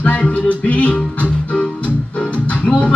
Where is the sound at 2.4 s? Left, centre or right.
Left.